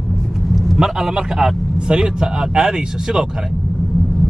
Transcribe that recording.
Mar alla marka aad sariirta aad aadayso sidoo kale.